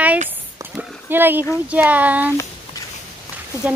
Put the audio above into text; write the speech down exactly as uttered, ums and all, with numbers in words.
Guys, ini lagi hujan. Hujan.